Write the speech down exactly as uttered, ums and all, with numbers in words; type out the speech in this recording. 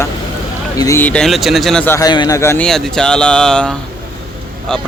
ఇది ఈ టైంలో చిన్న చిన్న సహాయం అయినా కానీ అది చాలా.